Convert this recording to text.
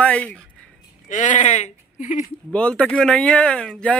भाई। बोलता क्यों नहीं है? जय।